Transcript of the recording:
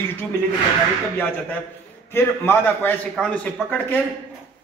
YouTube में लिखे का भी आ जाता है। फिर मादा को ऐसे कानों से पकड़ के।